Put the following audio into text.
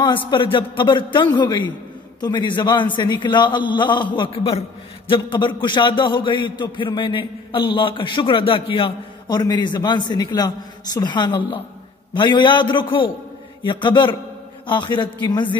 पर जब कब्र तंग हो गई तो मेरी ज़बान से निकला अल्लाह अकबर। जब कब्र कुशादा हो गई तो फिर मैंने अल्लाह का शुक्र अदा किया और मेरी ज़बान से निकला सुबहान अल्लाह। भाइयों याद रखो, ये कब्र आखिरत की मंजिल।